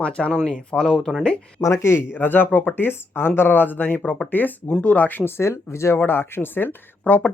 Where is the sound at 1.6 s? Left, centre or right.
Left.